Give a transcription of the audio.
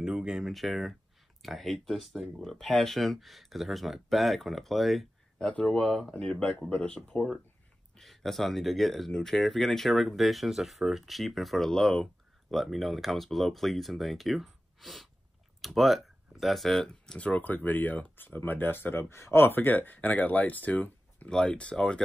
New gaming chair. I hate this thing with a passion because it hurts my back when I play. After a while, I need a back with better support. That's all I need to get is a new chair. If you got any chair recommendations that's for cheap and for the low, let me know in the comments below, please, and thank you. But that's it. It's a real quick video of my desk setup. Oh, I forget. And I got lights too. Lights. I always got.